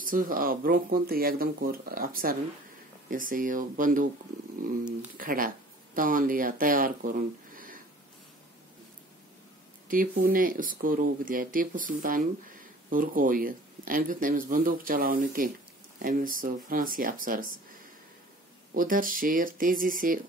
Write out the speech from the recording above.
سٕہہ آو برونٛہہ کُن تہٕ یکدم کوٚر افسرن یہِ ہسا یہِ بندوٗق کھڑا، تان لیا، تیار کوٚرُن۔ ٹیپو نے اس کو روک دیا۔ ٹیپو سلطان رُکو یہِ، أمۍ دیُت نہٕ أمِس بندوٗق چلاونہٕ کینٛہہ، أمِس فرانسی افسرس۔ ادھر شیر تیزی سے۔